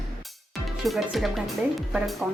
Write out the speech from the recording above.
Sugar syrup घातले, परत.